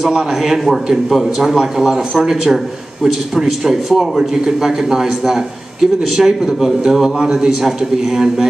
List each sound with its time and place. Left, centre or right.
0.1 s a man's voice: centre